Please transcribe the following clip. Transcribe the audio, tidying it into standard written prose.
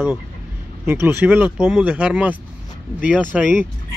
Inclusive los podemos dejar más días ahí.